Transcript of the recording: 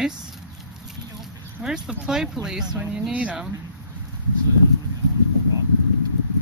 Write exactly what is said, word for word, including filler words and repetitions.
Where's the play police when you need 'em?